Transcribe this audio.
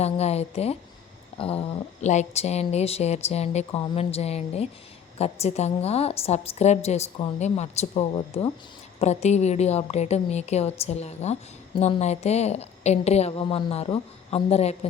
అయితే లైక్ చేయండి, షేర్ చేయండి, కామెంట్ చేయండి. ఖచ్చితంగా సబ్స్క్రైబ్ చేసుకోండి, మర్చిపోవద్దు. ప్రతి వీడియో అప్డేట్ మీకే వచ్చేలాగా. నన్ను అయితే ఎంట్రీ అవ్వమన్నారు, అందరు అయిపోయిన.